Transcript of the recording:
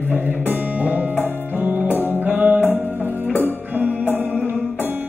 もっと軽く。